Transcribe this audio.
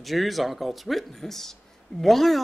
Jews are God's witness, why